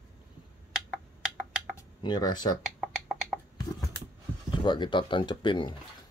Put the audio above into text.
Ini reset. Coba kita tancepin.